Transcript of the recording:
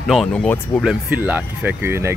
Non, nou gen yon ti pwoblèm fil la ki fè ke nèg.